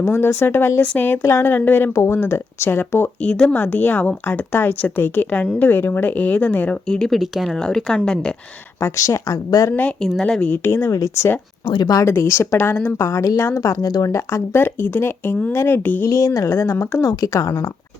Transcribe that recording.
3 ദിവസമായിട്ട് വലിയ സ്നേഹത്തിലാണ് രണ്ടുപേരും പോകുന്നത്. ചിലപ്പോൾ ഇത് മതിയാവും അടുത്ത ആഴ്ചത്തേക്ക് രണ്ടുപേരും കൂടെ ഏത് നേരവും ഇടി പിടിക്കാനുള്ള ഒരു കണ്ടന്റ്. പക്ഷേ അക്ബറിനെ ഇന്നലെ വീട്ടിൽ നിന്ന് വിളിച്ച് ഒരുപാട് ദേഷ്യപ്പെടാനൊന്നും പാടില്ല എന്ന് പറഞ്ഞതുകൊണ്ട് അക്ബർ ഇതിനെ എങ്ങനെ ഡീൽ ചെയ്യുന്നുള്ളത് നമുക്ക് നോക്കി കാണണം.